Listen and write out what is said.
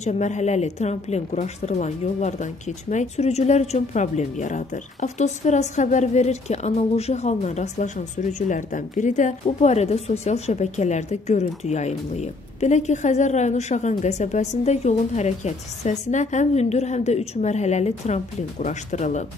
Neçə mərhələli tramplin quraşdırılan yollardan keçmək sürücülər üçün problem yaradır. Avtosferas xəbər verir ki, analoji halla rastlaşan sürücülərdən biri də bu barədə sosial şəbəkələrdə görüntü yayımlayıb. Belə ki, Xəzər rayonu Şağan qəsəbəsində yolun hərəkət hissəsinə həm hündür, həm də 3 mərhələli tramplin quraşdırılıb.